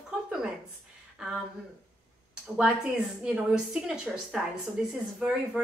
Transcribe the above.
Compliments. What is, you know, your signature style? So this is very, very